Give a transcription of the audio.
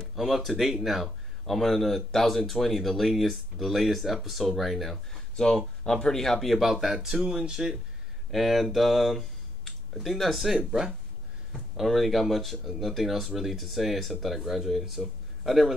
I'm up to date now. I'm on 1020, the latest episode right now. So I'm pretty happy about that too and shit. And I think that's it, bruh. I don't really got much, nothing else really to say except that I graduated. So I didn't really.